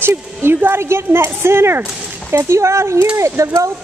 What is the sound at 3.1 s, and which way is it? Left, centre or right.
Speech, right.